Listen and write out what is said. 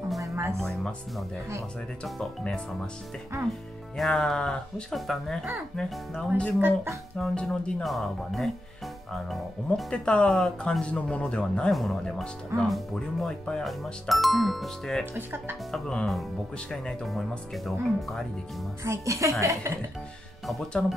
思います。思いますので、はい。まあ、それでちょっと目覚まして、いやー、美味しかったね。ね、ラウンジも、ラウンジのディナーはね、思ってた感じのものではないものが出ましたが、ボリュームはいっぱいありました。そして、美味しかった。多分僕しかいないと思いますけど、おかわりできます。はい。はい。かぼちゃの